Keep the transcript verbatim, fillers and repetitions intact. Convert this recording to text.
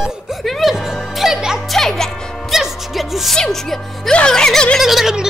Take that, take that. This is what you get, you see what you get.